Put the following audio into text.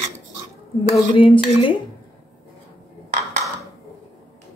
2 green chilli.